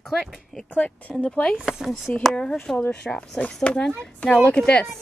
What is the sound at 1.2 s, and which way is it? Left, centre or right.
Speech, centre.